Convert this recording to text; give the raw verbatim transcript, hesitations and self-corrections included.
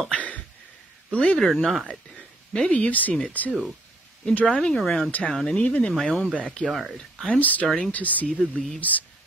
Believe it or not, maybe you've seen it too. In driving around town and even in my own backyard, I'm starting to see the leaves